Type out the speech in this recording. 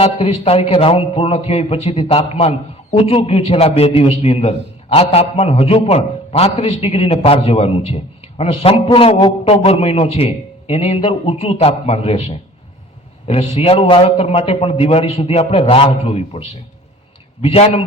30 તારીખે રાઉન્ડ પૂર્ણ થયો એ પછીથી તાપમાન ઊંચું ગયું છેલ્લા 2 દિવસની અંદર. આ તાપમાન હજુ પણ 35 ડિગ્રીને પાર જવાનું છે અને સંપૂર્ણ ઓક્ટોબર મહિનો છે એની અંદર ઊંચું તાપમાન રહેશે. એટલે શિયાળુ વાવેતર માટે પણ દિવાળી સુધી આપણે રાહ જોવી પડશે. બીજા નંબર.